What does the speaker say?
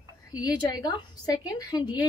ये जाएगा second and ये।